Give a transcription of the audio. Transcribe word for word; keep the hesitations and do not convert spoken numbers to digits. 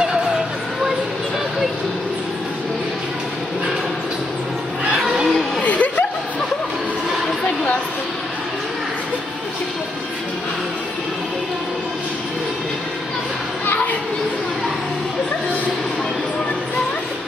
Маленький какой. Я согласна.